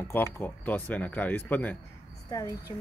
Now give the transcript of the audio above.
Koliko to sve na kraju ispadne. Stavit ćemo.